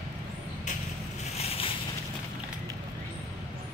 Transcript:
(no speech)